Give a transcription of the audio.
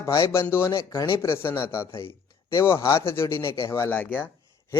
ભાઈ બંધુઓને ઘણી પ્રસન્નતા થઈ. તેઓ હાથ જોડીને કહેવા લાગ્યા, હે